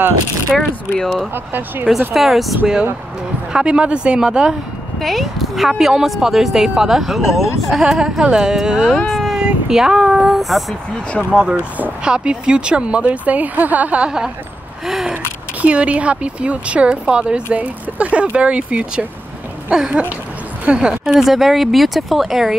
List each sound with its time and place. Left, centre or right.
0.6 s speech: centre
1.3 s speech: right
1.9 s speech: centre
3.5 s speech: centre
5.0 s speech: centre
9.1 s a sound: centre
9.4 s speech: centre
11.5 s speech: right
12.0 s speech: centre
14.0 s speech: centre
15.6 s a woman's voice: right
21.2 s speech: centre